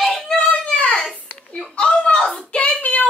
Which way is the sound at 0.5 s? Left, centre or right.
Left.